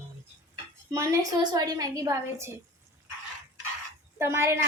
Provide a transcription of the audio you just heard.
મને સોસવાળી મેગી ભાવે છે. તમારે?